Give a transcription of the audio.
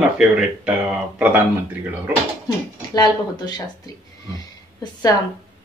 Favourite Pradhan ಮಂತ್ರಿಗಳವರು? Lal Bahadur Shastri.